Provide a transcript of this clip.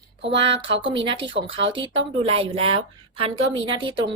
เพราะว่าเขาก็มีหน้าที่ของเขาที่ต้องดูแลอยู่แล้ว พันก็มีหน้าที่ตรง